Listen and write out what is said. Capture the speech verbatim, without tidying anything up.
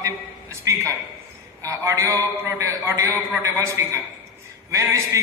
The speaker, uh, audio, audio portable speaker. When we speak.